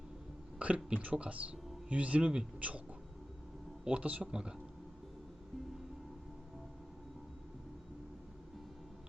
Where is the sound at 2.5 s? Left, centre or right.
Right.